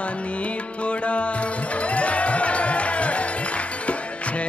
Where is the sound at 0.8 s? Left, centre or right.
Left.